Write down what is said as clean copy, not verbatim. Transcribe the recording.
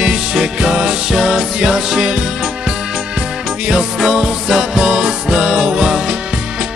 Się Kasia z Jasiem wiosną zapoznała.